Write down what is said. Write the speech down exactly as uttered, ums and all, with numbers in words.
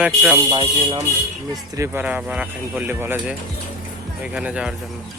একটা বাইক নিলাম মিস্ত্রি পাড়া বা রাখাইনপল্লী বলে যে, ওইখানে যাওয়ার জন্য।